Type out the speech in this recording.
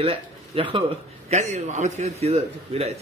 来，然后赶紧马不停蹄的就回来。